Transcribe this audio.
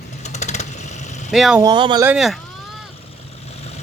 นี่เอาหัวเข้ามาเลยเนี่ย